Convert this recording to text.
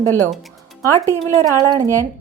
ഉണ്ടല്ലോ, ആ ടീമിലൊരാളാണ് ഞാൻ.